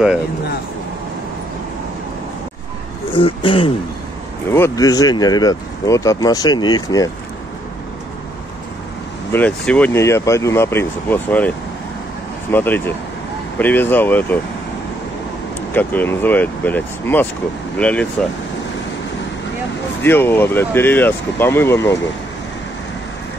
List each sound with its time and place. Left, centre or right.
3.1 s speech: left
4.5 s speech: centre
9.3 s speech: centre
15.7 s speech: centre
20.0 s speech: centre